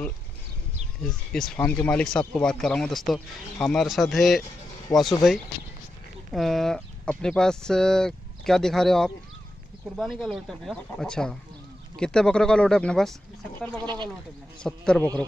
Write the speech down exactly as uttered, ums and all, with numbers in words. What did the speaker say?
इस, इस फार्म के मालिक से आपको बात कराऊंगा। दोस्तों, हमारे साथ है वासु भाई। अ, अपने पास क्या दिखा रहे हो आप? कुर्बानी का लोट है भैया। अच्छा, कितने बकरों का लोट है अपने पास? सत्तर बकरों का लोट है भैया। सत्तर बकरों।